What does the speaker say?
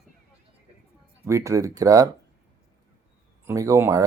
வீற்றிருக்கிறார். மிகவும் அழகாக.